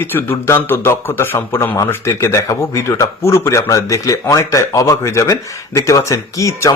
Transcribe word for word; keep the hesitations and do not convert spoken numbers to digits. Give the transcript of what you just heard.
কিছু দুর্দান্ত দক্ষতা সম্পন্ন মানুষদেরকে দেখাবো। ভিডিওটা পুরোপুরি আপনারা দেখলে অনেকটাই অবাক হয়ে যাবেন। দেখতে পাচ্ছেন কি।